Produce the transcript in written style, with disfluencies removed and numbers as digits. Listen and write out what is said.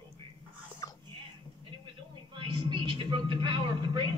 Yeah, and it was only my speech that broke the power of the brain.